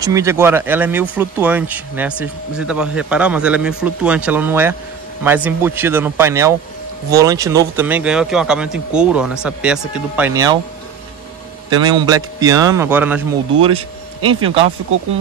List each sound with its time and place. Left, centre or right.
0.0 s speech: centre
11.7 s speech: centre